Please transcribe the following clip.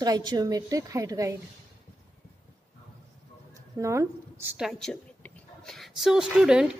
Stoichiometric hydride, non-stoichiometric. So student,